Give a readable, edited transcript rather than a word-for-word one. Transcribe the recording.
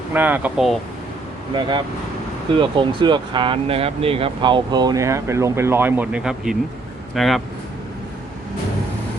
หน้ากระโปรง นะครับเสื้อคงเสื้อคานนะครับนี่ครับเผาเพลเนี่ยฮะเป็นลงเป็นรอยหมดนะครับหินนะครับ